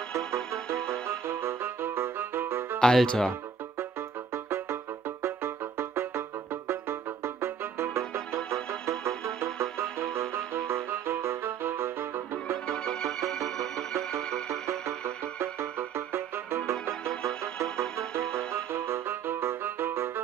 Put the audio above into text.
Alter.